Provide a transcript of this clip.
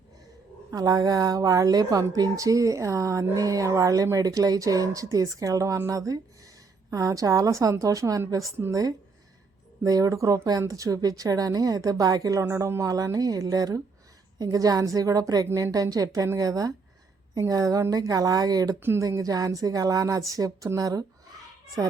అలాగా వాళ్ళే పంపించి అన్నీ వాళ్ళే మెడికల్ అవి చేయించి తీసుకెళ్ళడం అన్నది చాలా సంతోషం అనిపిస్తుంది. దేవుడి కృప ఎంత చూపించాడని. అయితే బాకీలు ఉండడం మూలని వెళ్ళారు. ఇంకా ఝాన్సీ కూడా ప్రెగ్నెంట్ అని చెప్పాను కదా, ఇంకా అదిగోండి ఇంకా అలాగే ఎడుతుంది. ఇంక ఝాన్సీకి అలా నచ్చ చెప్తున్నారు. సరే.